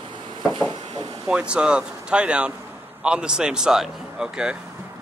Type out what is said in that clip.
Points of tie down on the same side, okay?